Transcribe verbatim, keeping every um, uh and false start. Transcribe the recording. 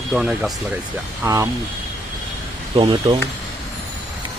ধরনের গাছ লাগাইছে, আম, টমেটো।